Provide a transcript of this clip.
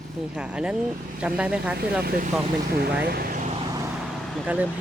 นี่ค่ะ อันนั้นจำได้ไหมคะที่เราเคยกองเป็นปุ๋ยไว้ มันก็เริ่ม